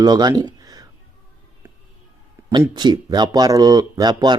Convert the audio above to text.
కానీ మంచి వ్యాపార.